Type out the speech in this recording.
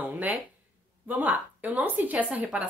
né? Vamos lá. Eu não senti essa reparação.